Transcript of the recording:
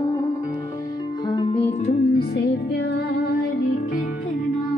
हमें तुमसे प्यार कितना।